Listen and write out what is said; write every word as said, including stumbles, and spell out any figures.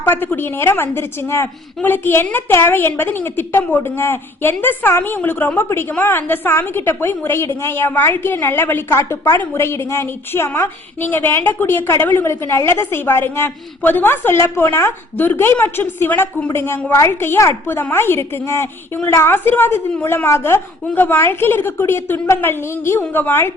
காப்பாற்றக்கூடிய நேரம் வந்துருச்சுங்க. உங்களுக்கு என்ன தேவை என்பதை நீங்க திட்டம் போடுங்க. எந்த சாமி உங்களுக்கு ரொம்ப பிடிக்குமோ அந்த சாமி கிட்ட போய் முறையிடுங்க. என் வாழ்க்கையில நல்ல வழி காட்டுப்பான்னு முறையிடுங்க. நிச்சயமா நீங்க வேண்டக்கூடிய கடவுள் உங்களுக்கு நல்லதை செய்வாருங்க. பொதுவா சொல்ல போனா துர்கை மற்றும் சிவனை கும்பிடுங்க. உங்க வாழ்க்கையே அற்புதமா இருக்குங்க. இவங்களோட ஆசீர்வாதத்தின் மூலமாக உங்க வாழ்க்கையில் இருக்கக்கூடிய துன்பங்கள் நீங்கி உங்க வாழ்க்கை.